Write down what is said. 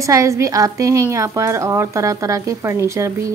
Size भी आते हैं यहाँ पर और तरह तरह के फर्नीचर भी।